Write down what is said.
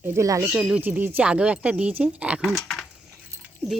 এই যে লালুকে লুচি দিয়েছি, আগেও একটা দিয়েছি, এখন।